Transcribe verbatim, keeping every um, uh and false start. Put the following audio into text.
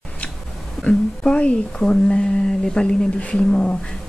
Poi con le palline di Fimo.